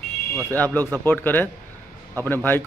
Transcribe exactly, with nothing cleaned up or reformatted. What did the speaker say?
वैसे आप लोग सपोर्ट करें अपने भाई।